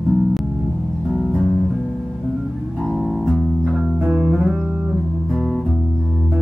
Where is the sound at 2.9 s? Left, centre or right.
Centre.